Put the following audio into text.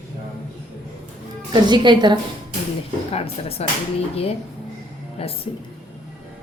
ಕರ್ಜಿಕಾಯಿ ಥರ ಇಲ್ಲಿ ಕಾಣಿಸ್ತಾರೆ. ಸಾರಿ, ಇಲ್ಲಿಗೆ ಪ್ಲಸ್.